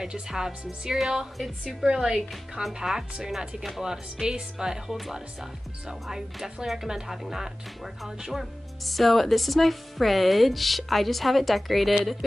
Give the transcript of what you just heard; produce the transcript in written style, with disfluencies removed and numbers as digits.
I just have some cereal. It's super like compact, so you're not taking up a lot of space, but it holds a lot of stuff. So I definitely recommend having that for a college dorm. So this is my fridge. I just have it decorated.